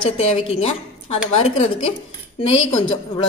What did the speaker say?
தேவைக்குங்க. அதை வறுக்கிறதுக்கு நெய் கொஞ்சம் இவ்வளோ.